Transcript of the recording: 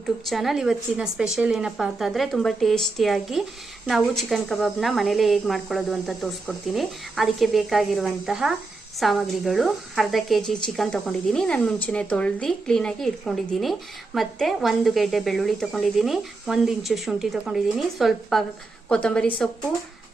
YouTube channel. ಇವತ್ತಿನ special ಏನಪ್ಪ ಅಂತಂದರೆ, ತುಂಬ ಟೇಸ್ಟಿಯಾಗಿ ನಾವು ಚಿಕನ್ ಕಬಾಬ್ನ ಮನೇಲೇ ಹೇಗೆ ಮಾಡ್ಕೊಳ್ಳೋದು ಅಂತ ತೋರಿಸ್ಕೊಡ್ತೀನಿ. ಅದಕ್ಕೆ ಬೇಕಾಗಿರುವಂತಹ ಸಾಮಗ್ರಿಗಳು: ಅರ್ಧ ಕೆಜಿ ಚಿಕನ್ ತೊಗೊಂಡಿದ್ದೀನಿ. ನಾನು ಮುಂಚೆನೇ ತೊಳೆದು ಕ್ಲೀನಾಗಿ ಇಟ್ಕೊಂಡಿದ್ದೀನಿ. ಮತ್ತು ಒಂದು ಗೆಡ್ಡೆ ಬೆಳ್ಳುಳ್ಳಿ ತೊಗೊಂಡಿದ್ದೀನಿ, 1 ಇಂಚು ಶುಂಠಿ ತೊಗೊಂಡಿದ್ದೀನಿ, ಸ್ವಲ್ಪ ಕೊತ್ತಂಬರಿ ಸೊಪ್ಪು.